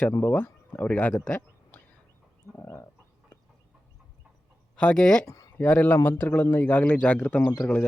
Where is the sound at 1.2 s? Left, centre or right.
Centre.